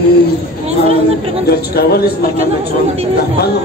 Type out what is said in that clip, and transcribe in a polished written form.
Yolchikawalis ma namechontlajpalo.